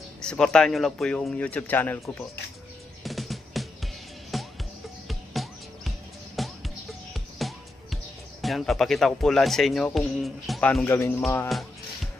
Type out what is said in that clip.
Suportahan nyo lang po yung YouTube channel ko po. Yan, papakita ko po lahat sa inyo kung paano gawin mga